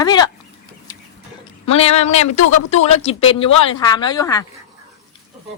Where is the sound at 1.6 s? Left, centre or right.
Centre.